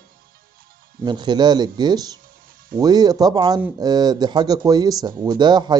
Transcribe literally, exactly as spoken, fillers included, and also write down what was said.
من خلال الجيش، وطبعا دي حاجة كويسة، وده.